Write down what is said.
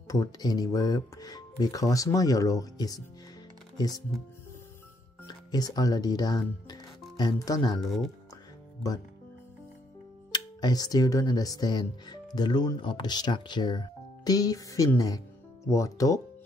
Put any verb because Moyolok is already done and Tonalog, but I still don't understand the rule of the structure. Ti finek wotok.